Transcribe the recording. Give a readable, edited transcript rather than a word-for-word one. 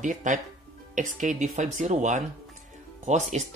D-Type XKD501, cost is